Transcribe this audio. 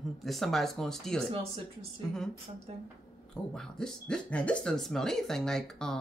That somebody's going to steal it. Smells citrusy, something. Oh wow, this doesn't smell anything like.